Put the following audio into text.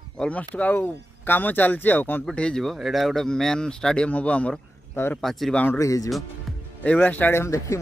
Almost ଆଉ କାମ ଚାଲିଛି, ଆଉ କମ୍ପ୍ଲିଟ୍ ହେଇଯିବ। ଏଇଟା ଗୋଟେ ମେନ୍ ଷ୍ଟାଡ଼ିୟମ୍ ହେବ ଆମର, ତାପରେ ପାଚେରୀ ବାଉଣ୍ଡ୍ରି ହେଇଯିବ। ଏଇଭଳିଆ ଷ୍ଟାଡ଼ିୟମ୍ ଦେଖି।